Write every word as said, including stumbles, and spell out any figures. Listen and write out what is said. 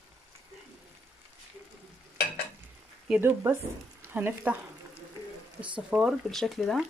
يا دوب بس هنفتح الصفار بالشكل ده.